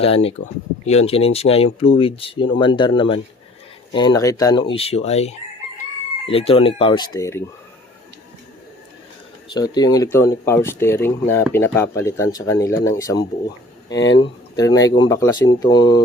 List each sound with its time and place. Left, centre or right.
0.0 s speech: left
3.9 s chicken: centre
6.2 s speech: left
9.5 s speech: centre